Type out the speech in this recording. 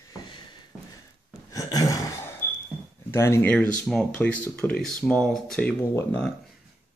Dining area is a small place to put a small table, whatnot.